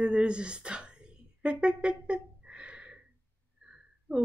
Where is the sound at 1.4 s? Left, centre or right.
Centre.